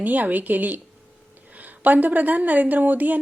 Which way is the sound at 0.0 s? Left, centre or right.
Right.